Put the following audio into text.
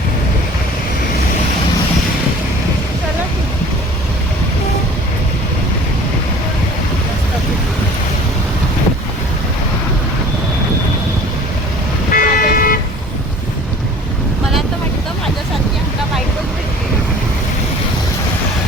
चला की. मला तर वाटतं माझ्यासारखी ह्यांना बायकोच भेटली.